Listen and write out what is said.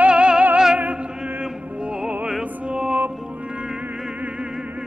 Ты мой забытый.